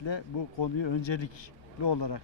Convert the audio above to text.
Bu konuyu öncelikli olarak.